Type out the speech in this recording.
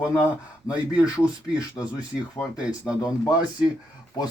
Вона найбільш успішна з усіх фортець на Донбасі.